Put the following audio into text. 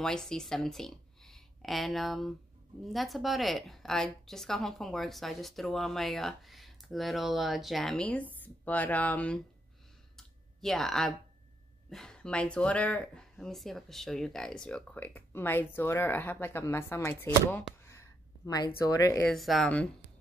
NYC 17. And that's about it. I just got home from work, so I just threw on my little jammies. But yeah, my daughter, let me see if I can show you guys real quick. My daughter, I have like a mess on my table. My daughter is